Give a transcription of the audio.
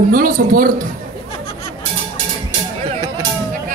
No lo soporto.